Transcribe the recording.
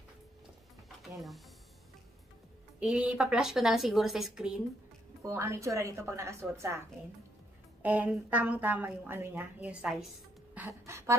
Yan o. Ipa-flash ko na lang siguro sa screen kung ano itsura nito pag nakasuot sa akin. And tamang-tama yung ano niya, yung size. Para